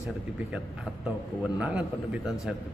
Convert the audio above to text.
Sertifikat atau kewenangan penerbitan sertifikat.